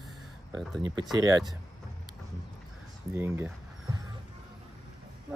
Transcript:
Это не потерять деньги.